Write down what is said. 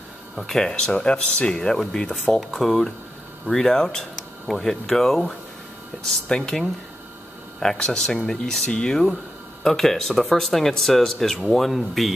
Okay, so FC, that would be the fault code readout. We'll hit go. It's thinking, accessing the ECU. Okay, so the first thing it says is 1B.